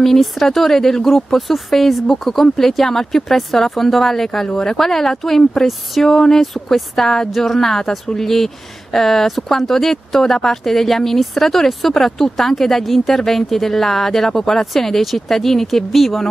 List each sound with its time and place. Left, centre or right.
0.0 s speech: centre